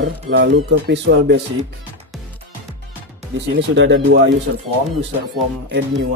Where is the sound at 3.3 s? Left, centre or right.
Right.